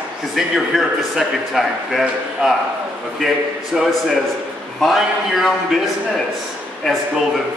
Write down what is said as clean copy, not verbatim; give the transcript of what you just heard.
Because then you'll hear it the second time better. Okay, so it says, mind your own business, as Golden.